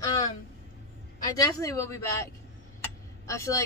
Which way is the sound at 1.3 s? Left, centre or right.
Centre.